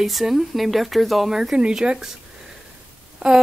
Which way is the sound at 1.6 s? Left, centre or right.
Centre.